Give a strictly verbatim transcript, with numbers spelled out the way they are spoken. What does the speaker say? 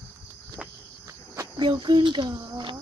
เดี๋ยวขึ้นก่อน